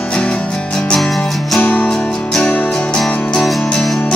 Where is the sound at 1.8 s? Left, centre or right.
Centre.